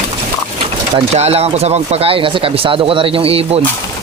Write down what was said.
Tansya lang ako sa pagpakain kasi kabisado ko na rin yung ibon.